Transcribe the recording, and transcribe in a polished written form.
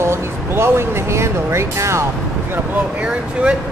He's blowing the handle right now. He's going to blow air into it.